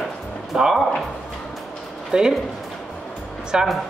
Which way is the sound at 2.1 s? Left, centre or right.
Centre.